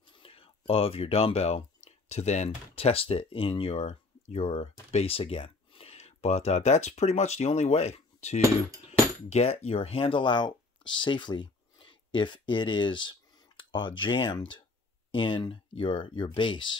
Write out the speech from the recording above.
of your dumbbell to then test it in your base again. But that's pretty much the only way to get your handle out safely if it is jammed in your base.